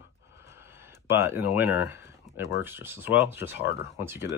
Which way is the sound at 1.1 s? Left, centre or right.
Centre.